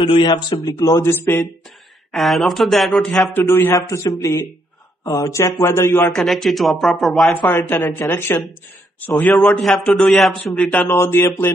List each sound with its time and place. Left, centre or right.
0.0 s a man's voice: left
0.7 s speech: left
1.0 s a man's voice: left
2.1 s speech: centre
3.3 s speech: left
3.7 s a man's voice: left
6.1 s speech: centre
7.9 s speech: left
9.2 s a man's voice: centre
9.6 s speech: centre
10.5 s a man's voice: centre
10.9 s speech: left